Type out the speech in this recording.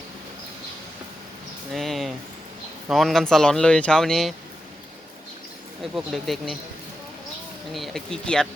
นี่ นอนกันสลอนเลยเช้านี้ ไอ้พวกเด็กๆ นี่ นี่ไอ้ขี้เกียจ